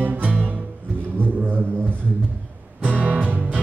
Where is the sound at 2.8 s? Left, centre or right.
Right.